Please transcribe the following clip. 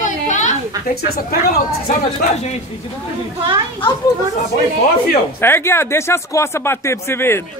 Tem que ser essa. Pega lá, sabe onde tá, gente? Tem que ser gente. Sabão em pó, fião. Ergue, deixa as costas bater pra você ver.